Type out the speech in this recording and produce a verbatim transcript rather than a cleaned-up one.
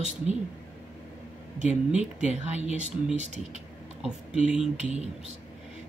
Trust me, they make the highest mistake of playing games.